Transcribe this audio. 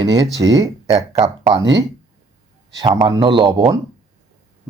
নিয়েছি 1 কাপ পানি, সামান্য লবণ।